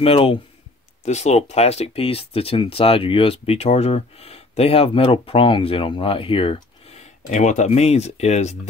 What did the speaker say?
This little plastic piece that's inside your USB charger, they have metal prongs in them right here. And what that means is